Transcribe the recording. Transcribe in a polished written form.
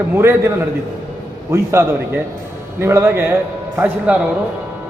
3 ದಿನ ನಡೆದಿತ್ತು ವಯಸ್ಸಾದವರಿಗೆ. ನೀವು ಹೇಳಿದಾಗೆ ತಹಶೀಲ್ದಾರ್ ಅವರು.